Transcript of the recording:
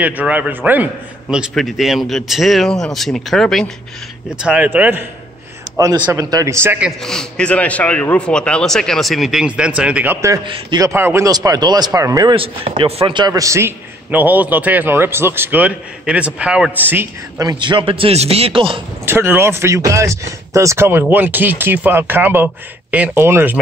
Your driver's rim looks pretty damn good too. I don't see any curbing. Your tire thread under 730 seconds. Here's a nice shot of your roof and what that looks like. I don't see any dings, dents, or anything up there. You got power windows, power door lights, power mirrors. Your front driver's seat, no holes, no tears, no rips. Looks good. It is a powered seat. Let me jump into this vehicle, turn it on for you guys. It does come with one key, key fob combo, and owner's